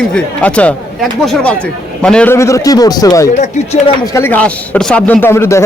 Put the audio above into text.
আচ্ছা, এক বছর পালছে। মানে এটার ভিতরে কি পড়ছে ভাই? এটা কিচ্ছু না, খালি ঘাস। এটা সাবধান তো, আমি একটু দেখা।